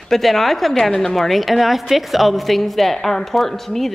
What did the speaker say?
But then I come down in the morning and I fix all the things that are important to me.